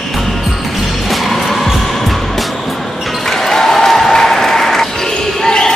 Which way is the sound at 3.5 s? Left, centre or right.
Centre.